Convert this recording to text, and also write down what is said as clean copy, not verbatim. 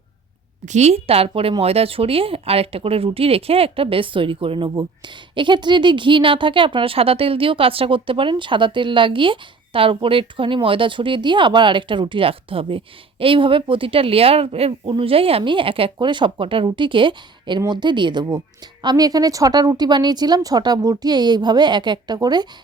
ঘি, তারপরে ময়দা ছড়িয়ে আরেকটা করে রুটি রেখে একটা বেস তৈরি করে নেব। এক্ষেত্রে যদি ঘি না থাকে আপনারা সাদা তেল দিয়েও কাজটা করতে পারেন। সাদা তেল লাগিয়ে তার উপরে একটুখানি ময়দা ছড়িয়ে দিয়ে আবার আরেকটা রুটি রাখতে হবে। এইভাবে প্রতিটা লেয়ার অনুযায়ী আমি এক এক করে সবকটা রুটিকে এর মধ্যে দিয়ে দেবো। আমি এখানে 6টা রুটি বানিয়েছিলাম, 6টা রুটি এইভাবে এক একটা করে।